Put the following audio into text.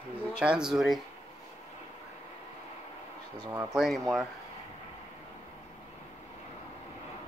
Here's a chance, Zuri. She doesn't want to play anymore.